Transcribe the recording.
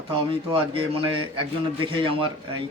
তো আমি তো আজকে মানে একজনের দেখেই আমার।